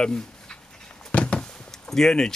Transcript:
The energy.